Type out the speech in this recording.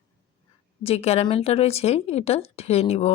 যে ক্যারামেলটা রয়েছে এটা ঢেলে নিব।